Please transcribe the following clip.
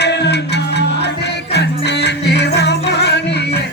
அடி கண்ணே நீ வாமானியே.